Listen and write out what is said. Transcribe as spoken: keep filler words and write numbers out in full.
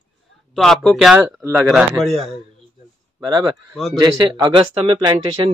तो आपको क्या लग रहा है? बढ़िया है। बराबर, जैसे अगस्त में प्लांटेशन।